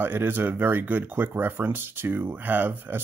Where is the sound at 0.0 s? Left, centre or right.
Right.